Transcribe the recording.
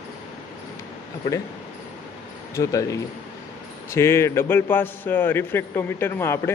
આપણે જોતા જઈએ. જે ડબલ પાસ રિફ્રેક્ટોમીટરમાં આપણે.